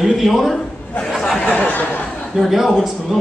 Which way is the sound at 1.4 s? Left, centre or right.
Left.